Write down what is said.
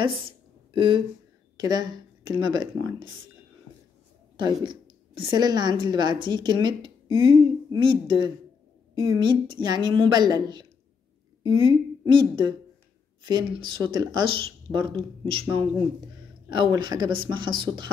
S E، كده كلمة بقت مؤنث. طيب المثال اللي عندي اللي بعديه كلمة humide. Humide يعني مبلل. Humide، فين صوت ال H؟ برضو مش موجود. أول حاجة بسمعها صوت.